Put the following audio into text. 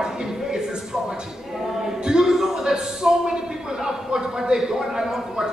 Invades his property. Do you know that so many people love God, but they don't allow God?